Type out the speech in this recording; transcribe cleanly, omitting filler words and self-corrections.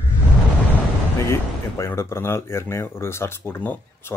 இன்றைக்கி என் பையனோட பிறந்தநாள். ஏற்கனவே ஒரு ஷார்ட்ஸ் போட்டிருந்தோம். ஸோ.